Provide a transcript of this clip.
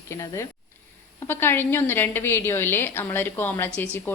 അപ്പോൾ കഴിഞ്ഞ ഒന്ന് രണ്ട് വീഡിയോയിൽ നമ്മളൊരു കോമള ചേച്ചി.